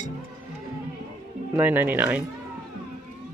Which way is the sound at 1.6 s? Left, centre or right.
Centre.